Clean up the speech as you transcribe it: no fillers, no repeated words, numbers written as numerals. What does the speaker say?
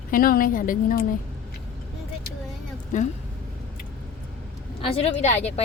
ให้น้องหน่อยค่ะดึงให้น้องหน่อย มันก็ช่วยหนู เนาะ อาสรุปอีดาอยากไป